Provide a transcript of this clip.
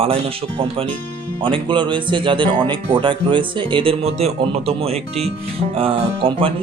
বালাইনাশক company অনেকগুলো রয়েছে যাদের অনেক প্রোডাক্ট রয়েছে। এদের মধ্যে অন্যতম একটি কোম্পানি।